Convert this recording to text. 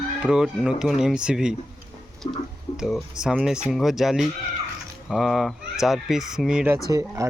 Pro নতুন MCV. তো সামনে সিংহ জালি, 4 পিস মিড আছে। আর।